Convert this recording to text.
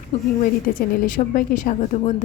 Cooking বাড়িতে চ্যানেলে সবাইকে স্বাগত বন্ধু।